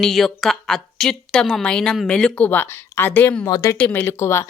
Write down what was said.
నీ యొక్క అత్యుత్తమమైన మెలకువ, అదే మొదటి మెలకువ.